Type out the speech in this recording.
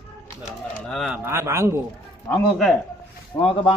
দাঁড়ান দাঁড়ান, না না না, ভাঙবো। ভাঙো কে? তোমাকে।